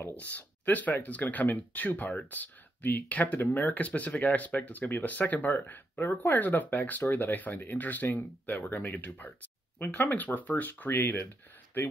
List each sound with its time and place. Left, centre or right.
0.4 s speech: left